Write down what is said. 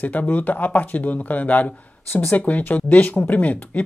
Receita Bruta a partir do ano calendário subsequente ao descumprimento. E